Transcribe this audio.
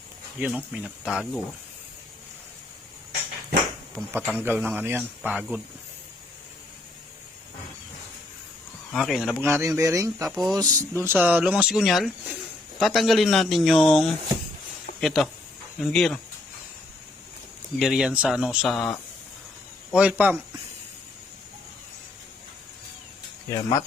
Yun oh, may nagtago. Pampatanggal ng ano yan, pagod. Okay, nalabog natin yung bearing. Tapos, dun sa lumang sigunyal, tatanggalin natin yung ito, yung gear. Gear yan sa ano, sa oil pump. Yan,